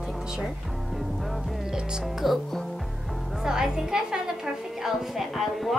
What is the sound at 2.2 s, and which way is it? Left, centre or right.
Speech, centre.